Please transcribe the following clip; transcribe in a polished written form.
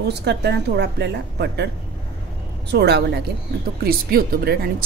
Toast करताना थोडं आपल्याला बटर सोडावं लागेल, मग तो क्रिस्पी होतो ब्रेड आणि.